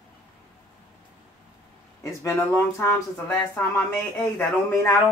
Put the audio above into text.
It's been a long time since the last time I made eggs. That don't mean I don't